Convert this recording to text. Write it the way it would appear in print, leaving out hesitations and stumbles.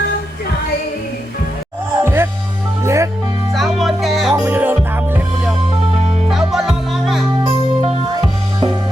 พี่เล็กพี่เล็ก สาวบนแก กล้องมันจะเดินตามพี่เล็กคนเดียว สาวบนรอรักอ่ะ